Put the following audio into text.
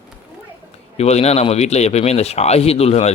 இப்போ பார்த்திங்கன்னா நம்ம வீட்டில் எப்பயுமே இந்த ஷாஹி துல்ஹன்.